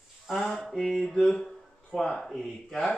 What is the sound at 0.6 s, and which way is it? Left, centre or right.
Speech, centre.